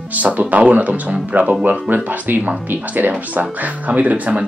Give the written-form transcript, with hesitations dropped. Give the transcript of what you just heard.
Satu tahun atau misalnya beberapa bulan kemudian pasti mati, pasti ada yang rusak. Kami tidak bisa.